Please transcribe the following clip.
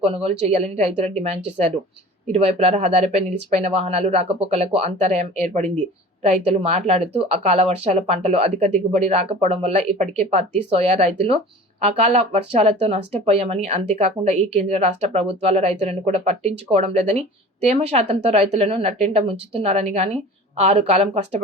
కొనుగోలు చేయాలని రైతులు డిమాండ్ చేశారు. ఇరువైపులా రహదారిపై నిలిచిపోయిన వాహనాలు రాకపోకలకు అంతరాయం ఏర్పడింది. రైతులు మాట్లాడుతూ అకాల వర్షాల పంటలు అధిక దిగుబడి రాకపోవడం వల్ల ఇప్పటికే పత్తి, సోయా రైతులు అకాల వర్షాలతో నష్టపోయామని, అంతేకాకుండా ఈ కేంద్ర రాష్ట్ర ప్రభుత్వాల రైతులను కూడా పట్టించుకోవడం లేదని, తేమ శాతంతో రైతులను నట్టింట ముంచుతున్నారని, గాని ఆరు కాలం.